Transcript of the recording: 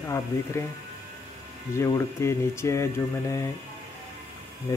आप देख रहे हैं ये उड़ के नीचे है जो मैंने।